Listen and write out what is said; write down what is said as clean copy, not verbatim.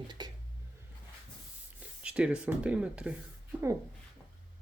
4 сантиметри. Ну,